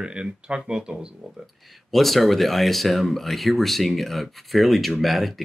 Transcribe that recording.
And talk about those a little bit. Well, let's start with the ISM. Here we're seeing a fairly dramatic